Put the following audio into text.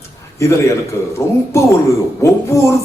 இதுல எனக்கு ரொம்ப ஒரு ஒவ்வொரு